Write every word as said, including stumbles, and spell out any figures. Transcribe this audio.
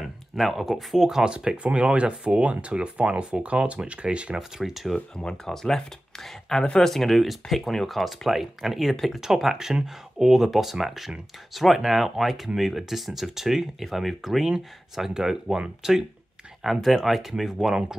Now I've got four cards to pick from. You'll always have four until your final four cards, in which case you can have three, two, and one cards left. And the first thing I do is pick one of your cards to play, and either pick the top action or the bottom action. So right now I can move a distance of two if I move green, so I can go one, two, and then I can move one on